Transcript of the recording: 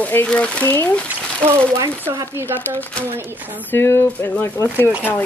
Egg Roll King. Oh, I'm so happy you got those. I want to eat some. Soup, and look, let's see what Callie